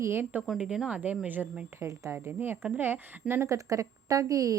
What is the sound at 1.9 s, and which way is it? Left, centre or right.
Speech, right.